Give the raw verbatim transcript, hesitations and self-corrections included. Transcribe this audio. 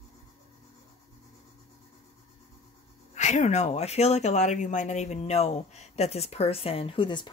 I don't know. I feel like a lot of you might not even know that this person, who this